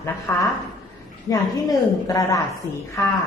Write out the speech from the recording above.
นะคะ อย่างที่ 1 กระดาษสีค่ะ